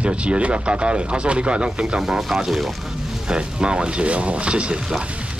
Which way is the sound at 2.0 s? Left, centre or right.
Centre.